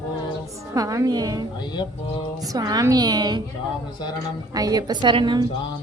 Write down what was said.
స్వామి. అయ్యప్ప. స్వామి. స్వామి శరణం. అయ్యప్ప శరణం. స్వామి.